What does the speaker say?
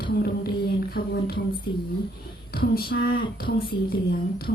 ธงโรงเรียน ขบวนธงสี ธงชาติ ธงสีเหลืองธง